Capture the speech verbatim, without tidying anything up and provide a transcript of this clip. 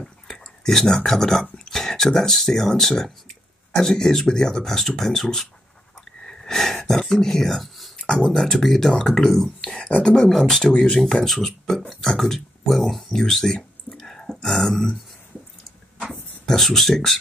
Is now covered up. So that's the answer, as it is with the other pastel pencils. Now in here, I want that to be a darker blue. At the moment I'm still using pencils, but I could well use the um, pastel sticks.